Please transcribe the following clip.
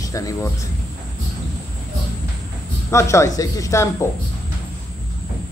Isteni volt. Na csajsz, egy kis tempó.